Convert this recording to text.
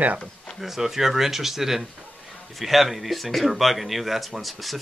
Happen. So if you're ever interested in, if you have any of these things that are bugging you, that's one specific.